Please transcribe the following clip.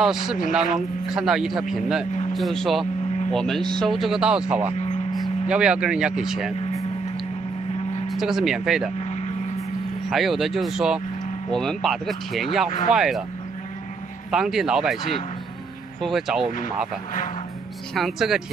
到视频当中看到一条评论，就是说我们收这个稻草啊，要不要跟人家给钱？这个是免费的。还有的就是说，我们把这个田压坏了，当地老百姓会不会找我们麻烦？像这个田。